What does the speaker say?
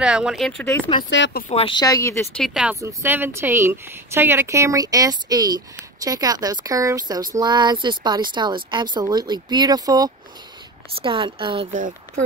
I want to introduce myself before I show you this 2017 Toyota Camry SE. Check out those curves, those lines. This body style is absolutely beautiful. It's got the